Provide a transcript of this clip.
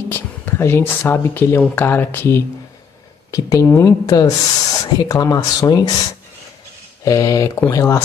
A gente sabe que ele é um cara que tem muitas reclamações com relação.